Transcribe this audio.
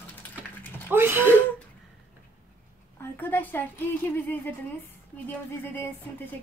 Oy. Arkadaşlar, iyi ki bizi izlediniz. Videomuzu izlediğiniz için teşekkür.